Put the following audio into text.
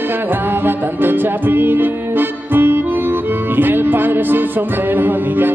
Calaba tantos chapines y el padre sin sombrero ni.